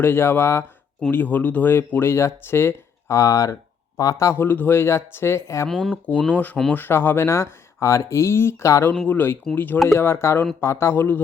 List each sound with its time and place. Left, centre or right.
0.0 s speech: left
4.4 s speech: left
5.6 s speech: centre
5.9 s speech: centre; by 8.8 s left
9.0 s speech: left